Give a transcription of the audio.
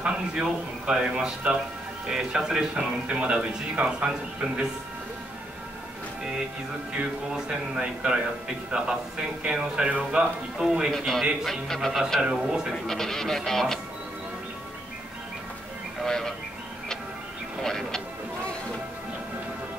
3時を迎えました。始発列車の運転まであと1時間30分です。伊豆急行線内からやってきた8000系の車両が伊東駅で新型車両を接続します。